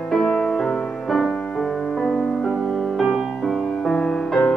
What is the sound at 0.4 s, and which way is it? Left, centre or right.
Music, centre.